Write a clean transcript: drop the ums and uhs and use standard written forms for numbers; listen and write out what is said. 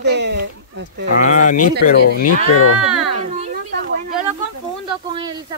Ah, níspero, níspero. Yo lo confundo con el